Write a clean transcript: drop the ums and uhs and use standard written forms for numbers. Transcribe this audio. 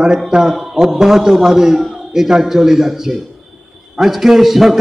আরেকটা অব্যাহতভাবে এটা চলে যাচ্ছে। আজকে সরকার।